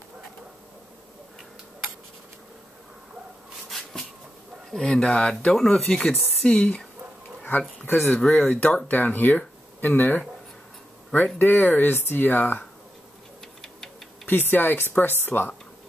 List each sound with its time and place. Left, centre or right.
3.6 s a sound: centre
4.6 s speech: centre
7.8 s speech: left
8.2 s speech: centre
8.5 s speech: left
11.3 s speech: left
14.2 s speech: left